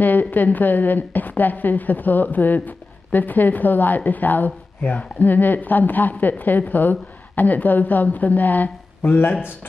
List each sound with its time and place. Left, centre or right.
0.0 s a woman's voice: left